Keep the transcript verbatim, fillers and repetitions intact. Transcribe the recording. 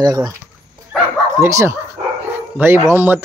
দেখো, দেখছো ভাই, বম।